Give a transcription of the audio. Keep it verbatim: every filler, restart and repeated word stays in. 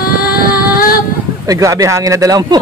Ay, grabe hangin na dala mo.